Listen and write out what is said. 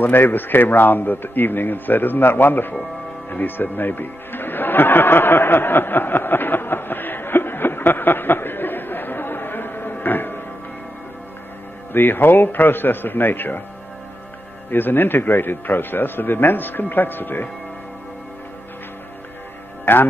The neighbors came round that evening and said, "Isn't that wonderful?" And he said, "Maybe." The whole process of nature is an integrated process of immense complexity, and